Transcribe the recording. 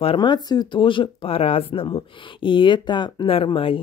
Информацию тоже по-разному. И это нормально.